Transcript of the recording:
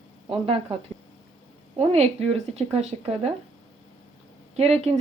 Ondan katıyoruz. Un ekliyoruz 2 kaşık kadar. Gerekince.